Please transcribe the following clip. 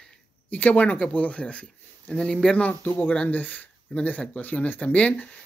Y qué bueno que pudo ser así. En el invierno tuvo grandes, grandes actuaciones también.